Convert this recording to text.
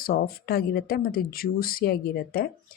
ಸಾಫ್ಟಾಗಿರುತ್ತೆ ಮತ್ತು ಜ್ಯೂಸಿಯಾಗಿರುತ್ತೆ.